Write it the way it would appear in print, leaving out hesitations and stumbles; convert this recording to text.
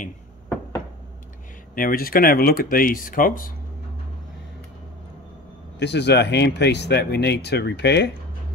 Now we're just going to have a look at these cogs. This is a handpiece that we need to repair.